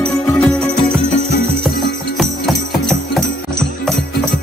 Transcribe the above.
(no speech)